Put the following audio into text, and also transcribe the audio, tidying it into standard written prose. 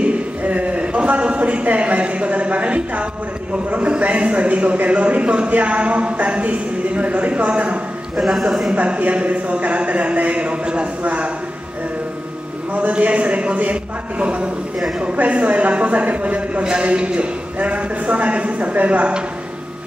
O vado fuori tema e dico delle banalità, oppure dico quello che penso e dico che lo ricordiamo, tantissimi di noi lo ricordano per la sua simpatia, per il suo carattere allegro, per la sua modo di essere così empatico con tutti. Ecco, questa è la cosa che voglio ricordare di più. Era una persona che si sapeva